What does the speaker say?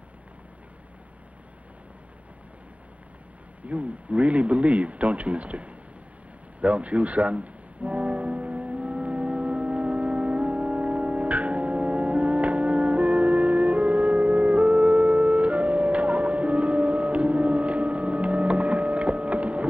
You really believe, don't you, mister? Don't you, son?